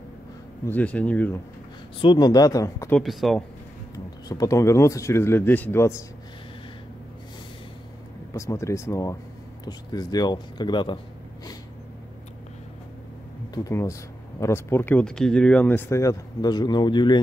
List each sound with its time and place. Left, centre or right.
0.7 s speech: centre
2.0 s speech: centre
3.0 s speech: centre
3.9 s speech: centre
8.3 s speech: centre
13.7 s speech: centre